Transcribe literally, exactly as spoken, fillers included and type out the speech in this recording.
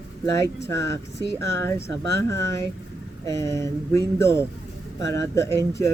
Light sa C R, sa bahay, and window para to enjoy.